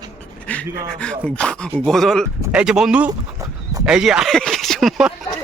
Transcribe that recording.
গোদল। এই যে বন্ধু, এই যে।